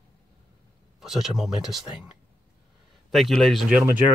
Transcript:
for such a momentous thing. Thank you, ladies and gentlemen. Jerry.